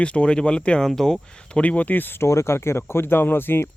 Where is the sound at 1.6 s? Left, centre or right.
Left.